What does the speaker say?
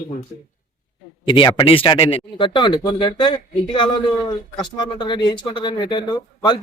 ఇది ఎప్పటి నుంచి స్టార్ట్ అయింది? కొన్ని కట్టామండి. కొన్ని కడితే ఇంటికి వాళ్ళు కస్టమర్లు ఉంటారు కానీ వేయించుకుంటారు కానీ మెటీరియల్ వాళ్ళు.